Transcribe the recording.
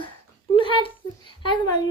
Bunu her zaman.